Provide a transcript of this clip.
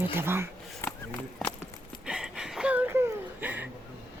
Devam.